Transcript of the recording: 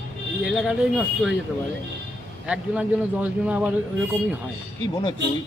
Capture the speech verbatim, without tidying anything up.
এই এলাকাটাই নষ্ট হয়ে যেতে পারে। একজনের জন্য দশজন আবার ওরকমই হয়। কি মনে হচ্ছে ওই?